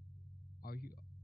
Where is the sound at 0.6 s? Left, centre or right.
Left.